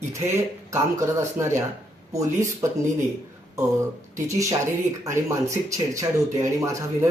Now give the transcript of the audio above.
इथे काम करत असणाऱ्या पोलीस पत्नीने तिची शारीरिक आणि मानसिक छेडछाड होते आणि माझा विनय.